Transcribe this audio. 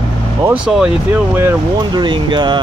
Also, if you were wondering